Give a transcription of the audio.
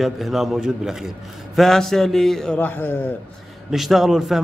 هنا موجود بالاخير. فهسه اللي راح نشتغل ونفهم.